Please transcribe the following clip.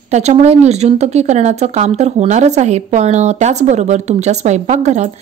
त्याच्यामुळे निर्जंतुकीकरणाचं काम तर होणारच आहे, पण त्याचबरोबर तुमच्या स्वयंपाकघरात.